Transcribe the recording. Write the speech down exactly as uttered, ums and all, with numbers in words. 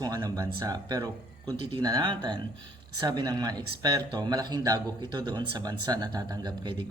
Kung anong bansa. Pero kung titingnan natin, sabi ng mga eksperto, malaking dagok ito doon sa bansa na tatanggap kay Digong.